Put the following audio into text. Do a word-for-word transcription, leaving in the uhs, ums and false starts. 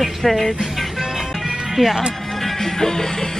The fizz. Yeah.